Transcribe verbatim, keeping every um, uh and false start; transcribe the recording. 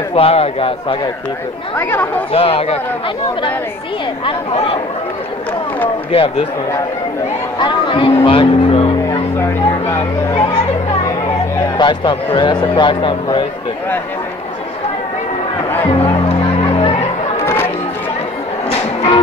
Flower I got, so I gotta keep it. I got a whole No, I got. I know, but I want to see it. I don't want it. You can have this one. I don't want it. Mind control. I'm sorry to hear about the Christ on Parade. That's a Christ on Parade sticker.